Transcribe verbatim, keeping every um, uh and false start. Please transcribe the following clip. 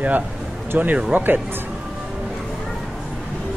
Ya, Johnny Rocket.